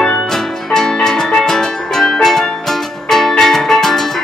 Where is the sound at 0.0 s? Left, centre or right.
Centre.